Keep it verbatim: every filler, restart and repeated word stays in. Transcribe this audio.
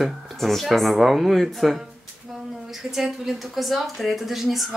Потому что она волнуется. Да, волнуюсь. Хотя это, блин, только завтра, это даже не свадьба.